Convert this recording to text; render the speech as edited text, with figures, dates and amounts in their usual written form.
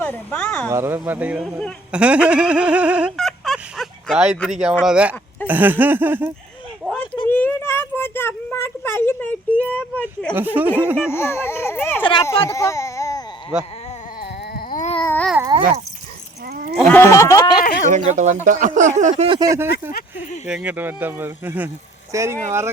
வரவே மாட்டேங்கிறான். காயத்ரிக்கு அவ்வளோதான். போச்சு, வீணா போச்சு. அம்மாக்கு பையன் வெட்டியே போச்சு. சரி, அப்பா போ. வா வா. எங்கிட்ட வந்துட்டான், எங்கிட்ட வந்துட்டான் பாரு. சரிங்க, வர.